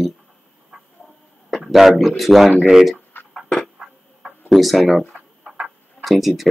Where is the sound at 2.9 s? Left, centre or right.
Left.